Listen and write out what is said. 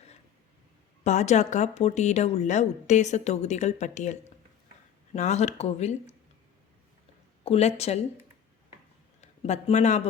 பாஜக போட்டியிட உள்ள உத்தேச தொகுதிகள் பட்டியல்: நாகர்கோவில், குளச்சல், பத்மநாப.